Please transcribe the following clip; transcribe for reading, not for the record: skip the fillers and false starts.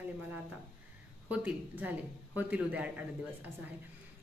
मला आता होतील, झाले होतील उद्या 8 दिवस असं आहे.